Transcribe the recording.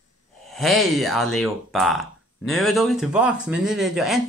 Hej allihopa! Nu är Dogge tillbaks med en ny video.